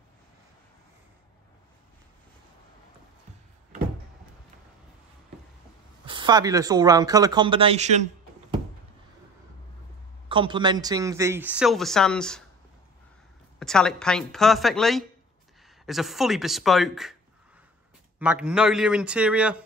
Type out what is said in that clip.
Fabulous all-round colour combination, complementing the Silversands metallic paint perfectly. Is a fully bespoke Magnolia interior.